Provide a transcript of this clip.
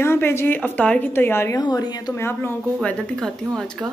यहाँ पे जी अफ्तार की तैयारियाँ हो रही हैं, तो मैं आप लोगों को वेदर दिखाती हूँ आज का।